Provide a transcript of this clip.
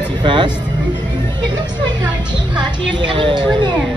Too fast? It looks like our tea party is coming to an end.